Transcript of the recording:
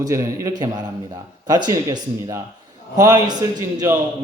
9절에는 이렇게 말합니다. 같이 읽겠습니다. 화 있을진저.